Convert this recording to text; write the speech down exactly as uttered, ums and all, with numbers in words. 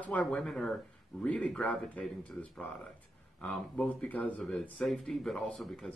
Why women are really gravitating to this product, um, both because of its safety, but also because